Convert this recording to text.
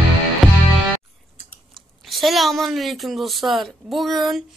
Selamünaleyküm dostlar. Bugün